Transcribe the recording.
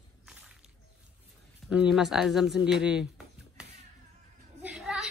Ini Mas Azam sendiri.